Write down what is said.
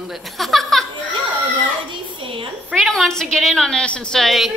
But Yeah, an LED fan. Freedom wants to get in on this and say.